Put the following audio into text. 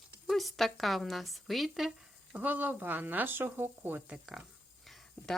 Ось така в нас вийде голова нашого котика.